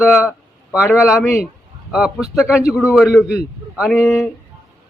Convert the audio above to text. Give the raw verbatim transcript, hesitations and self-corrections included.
पाडव्याला आम्ही अ, पुस्तकांची गुढी उभारली होती आणि.